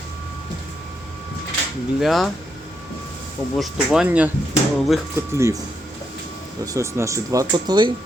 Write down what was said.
Для облаштування нових котлів. Ось наші два котли.